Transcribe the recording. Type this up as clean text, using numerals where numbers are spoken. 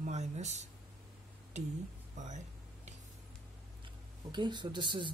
Minus T by T. Okay, so this is